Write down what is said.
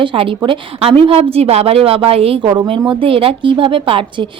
শাড়ি পরে। আমি ভাবছি বাবারে বাবা, এই গরমের মধ্যে এরা কিভাবে পারছে।